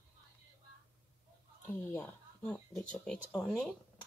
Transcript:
Yeah, a little bit honey.